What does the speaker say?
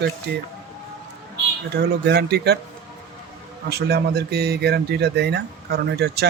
একটি, এটা হলো গ্যারান্টি কার্ড। আসলে আমাদেরকে এই গ্যারান্টিটা দেয় না, কারণ এটা।